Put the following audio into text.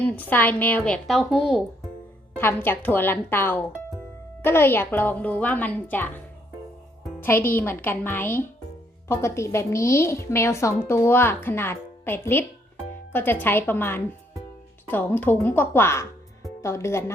ทรายแมวแบบเต้าหู้ ทำจากถั่วลันเตา ก็เลยอยากลองดูว่ามันจะ ใช้ดีเหมือนกันไหม ปกติแบบนี้แมว2ตัวขนาด8ลิตร ก็จะใช้ประมาณ 2 ถุงกว่าๆต่อเดือน